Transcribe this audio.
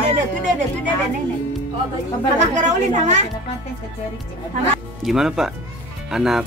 Dede, tu dede, tu dede, nenek. Gimana, Pak? Anak.